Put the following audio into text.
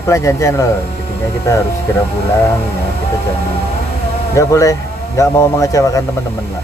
Kelanjan Channel. Jadinya kita harus segera pulang ya. Kita jangan, nggak boleh, nggak mau mengecewakan teman-teman lah.